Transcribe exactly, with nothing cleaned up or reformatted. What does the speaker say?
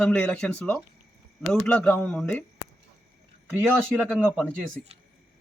Assembly ఎలక్షన్స్లో నౌట్ల గ్రామం నుండి క్రియాశీలకంగా పనిచేసి.